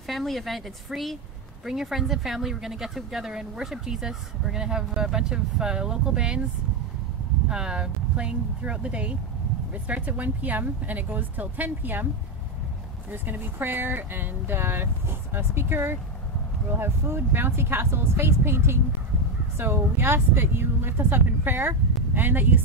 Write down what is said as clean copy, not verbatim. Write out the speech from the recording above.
Family event. It's free. Bring your friends and family. We're going to get together and worship Jesus. We're going to have a bunch of local bands playing throughout the day. It starts at 1 p.m. and it goes till 10 p.m. There's going to be prayer and a speaker. We'll have food, bouncy castles, face painting. So we ask that you lift us up in prayer and that you